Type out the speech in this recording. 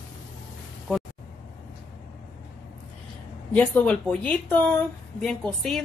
Ya estuvo el pollito bien cocido.